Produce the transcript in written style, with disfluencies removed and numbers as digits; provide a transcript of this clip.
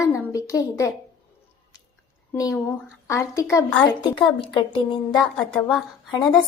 ನಂಬಿಕೆ ಇದೆ. ನೀವು ಆರ್ಥಿಕ ಬಿಕ್ಕಟ್ಟಿನಿಂದ ಅಥವಾ ಹಣದ.